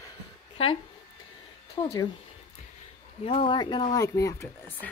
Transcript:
Okay, told you, y'all aren't gonna like me after this.